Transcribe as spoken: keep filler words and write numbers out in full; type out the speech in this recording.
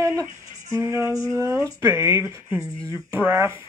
Babe, your breath.